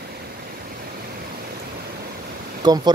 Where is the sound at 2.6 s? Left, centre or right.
Centre.